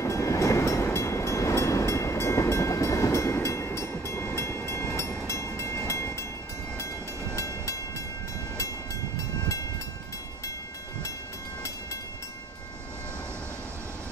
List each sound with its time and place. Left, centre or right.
0.0 s train: left
7.3 s train: left